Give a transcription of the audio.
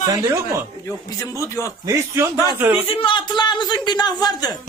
Sende yok mu? Yok, bizim bu yok. Ne istiyorsun? Bak, bizim atılarımızın günah vardı.